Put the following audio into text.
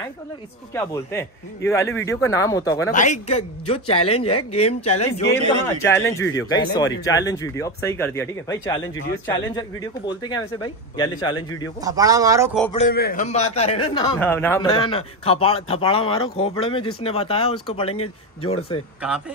मतलब इसको क्या बोलते हैं, ये वाले वीडियो का नाम होता होगा ना भाई, जो चैलेंज है, गेम चैलेंज, इस गेम का, हाँ challenge video guys, sorry challenge video, अब सही कर दिया ठीक है भाई। चैलेंज वीडियो, इस चैलेंज वीडियो को बोलते क्या वैसे भाई, ये वाले चैलेंज वीडियो को? थपाड़ा मारो खोपड़े में, हम बात आ रहे हैं ना, नाम ना, थपाड़ा मारो खोपड़े में, जिसने बताया उसको पढ़ेंगे जोर से। कहाँ पे?